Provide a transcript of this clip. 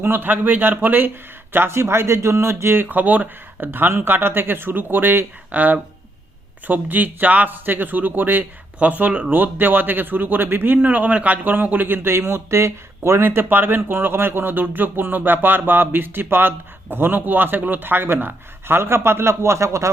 থাকবে, যার ফলে চাষি ভাইদের জন্য যে খবর, ধান কাটা থেকে শুরু করে সবজি চাষ থেকে শুরু করে ফসল রোদ দেওয়া থেকে শুরু করে বিভিন্ন রকমের কাজকর্মগুলি কিন্তু এই মুহূর্তে করে নিতে পারবেন। কোনো রকমের কোনো দুর্যোগপূর্ণ ব্যাপার বা বৃষ্টিপাত, ঘন কুয়াশাগুলো থাকবে না। হালকা পাতলা কুয়াশা কোথাও।